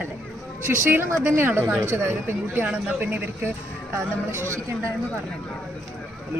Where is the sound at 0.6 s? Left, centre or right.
Right.